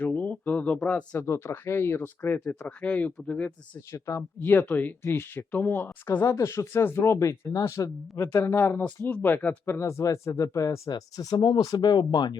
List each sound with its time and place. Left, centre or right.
0.0 s a sound: left
1.2 s speech: left; by 3.5 s centre
3.8 s speech: left
4.4 s speech: left
6.2 s speech: left
10.8 s speech: left